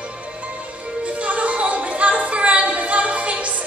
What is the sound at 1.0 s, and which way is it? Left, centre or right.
Music, right.